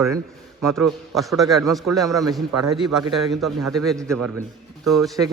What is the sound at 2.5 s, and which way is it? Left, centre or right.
Speech, right.